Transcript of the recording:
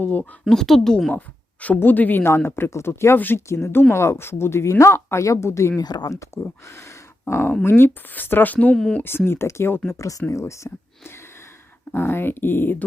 Було. Ну, хто думав, що буде війна, наприклад. От я в житті не думала, що буде війна, а я буду іммігранткою. Мені б в страшному сні таке от не приснилося. І